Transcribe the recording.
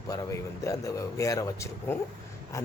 பறவை வந்து அந்த வேரை வச்சுருக்கும்.